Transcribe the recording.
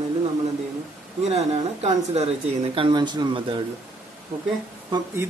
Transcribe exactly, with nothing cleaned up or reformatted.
നമ്മൾ എന്ത് ചെയ്യുന്നു? ഇങ്ങനെ തന്നെയാണ് കൺസിഡർ ചെയ്യുന്നത് കൺവെൻഷണൽ മെത്തേഡിൽ. ഓക്കെ, അപ്പം.